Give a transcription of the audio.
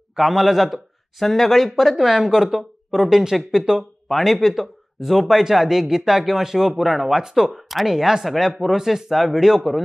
कामाला जातो, संध्याकाळी परत व्यायाम करतो, प्रोटीन शेक पितो, पाणी पितो, झोपायच्या आधी गीता किंवा शिवपुराण वाचतो आणि ह्या सगळ्या प्रोसेसचा व्हिडिओ करून.